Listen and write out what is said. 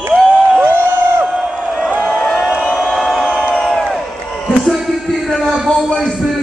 The second thing that I've always been